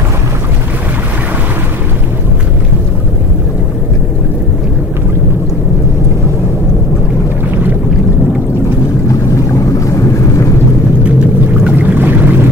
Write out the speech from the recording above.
(no speech)